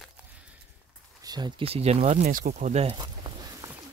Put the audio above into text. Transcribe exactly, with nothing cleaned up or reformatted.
शायद किसी जानवर ने इसको खोदा है।